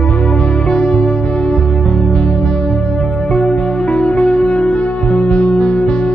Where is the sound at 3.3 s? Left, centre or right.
Centre.